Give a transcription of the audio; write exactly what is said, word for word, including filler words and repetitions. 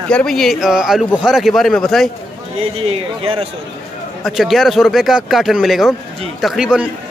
यार भाई ये आलू बुखारा के बारे में बताएं। ये जी ग्यारह सौ। अच्छा, ग्यारह सौ रुपये का कार्टन मिलेगा जी। तकरीबन।